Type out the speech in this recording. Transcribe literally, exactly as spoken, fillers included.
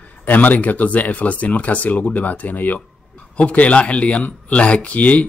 Ee marinka Gaza ee Falastiin markaasi lagu dhibaateynayo. Hubka ilaa xilligan la hakiyey.